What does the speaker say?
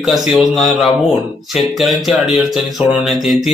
विकास योजना राबवून शेतकऱ्यांच्या अडीअडचणी सोडवण्यात येतील.